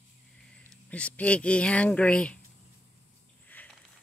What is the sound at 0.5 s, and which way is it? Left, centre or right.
Speech, centre.